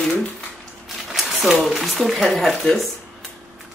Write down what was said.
So you still can have this.